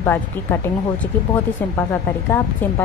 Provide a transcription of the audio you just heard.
बाजू की कटिंग हो चुकी। बहुत ही सिंपल सा तरीका, आप सिंपल।